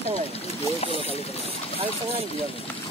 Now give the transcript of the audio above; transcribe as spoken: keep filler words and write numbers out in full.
Tengah. Iki kula kali tengah. Kali tengah dia.